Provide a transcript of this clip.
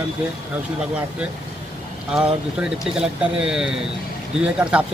से रोशनी बगवाड़ से और दूसरे डिप्टी कलेक्टर दिवेकर साहब से।